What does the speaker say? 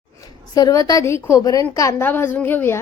सर्वात आधी खोबरं आणि कांदा भाजून घेऊया.